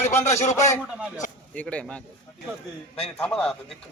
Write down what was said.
1500 रुपये. इकडे माग. नाही नाही, थांबा ना आता.